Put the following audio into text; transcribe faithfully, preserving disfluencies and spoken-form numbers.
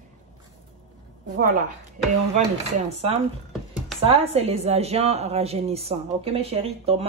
Voilà, et on va mixer ensemble. Ça, c'est les agents rajeunissants. Ok, mes chéris, tomate.